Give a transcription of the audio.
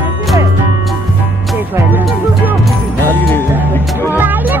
केही भएन।